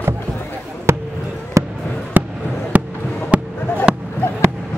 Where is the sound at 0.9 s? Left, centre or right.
Right.